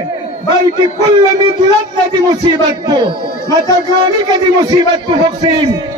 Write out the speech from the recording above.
بلکہ کل ملت لا دی مصیبت پو، ن٘تا گنگمی کھہ دی مصیبت پو فوقسے اِن۔